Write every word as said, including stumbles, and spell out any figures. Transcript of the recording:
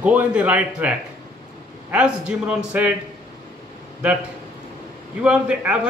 Go in the right track. As Jim Rohn said, that you are the average.